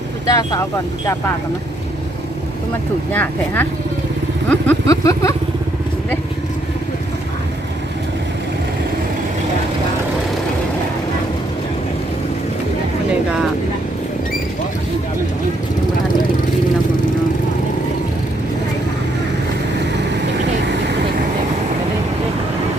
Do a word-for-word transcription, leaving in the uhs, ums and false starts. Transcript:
ถูจ้าสาวก่อนถูจ้าป้าก่อนนะ คือมันถูกยากแท้ฮะ เด้ มันเลยก็ ยังบ่ทันได้เห็นกินนะผมพี่น้อง